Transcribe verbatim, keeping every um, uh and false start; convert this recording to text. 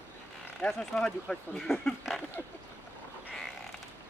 De ezt most már hagyjuk, hogy forog.